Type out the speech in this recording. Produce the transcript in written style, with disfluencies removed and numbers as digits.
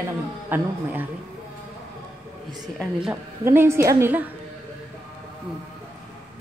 Ng ano, may-ari. Yung CR nila. Ganda yung CR nila.